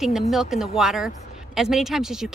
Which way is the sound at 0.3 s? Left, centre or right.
Centre.